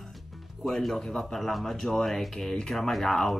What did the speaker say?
Quello che va per la maggiore è che il Krav Maga ha